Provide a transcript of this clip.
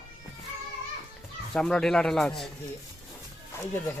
চামড়া ঢেলা ঢেলা আছে। এই যে দেখেন।